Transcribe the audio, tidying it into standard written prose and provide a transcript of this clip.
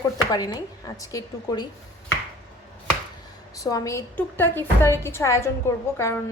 করতে পারি নাই, আজকে একটু করি। সো আমি টুকটাক ইফতারে কিছু আয়োজন করব, কারণ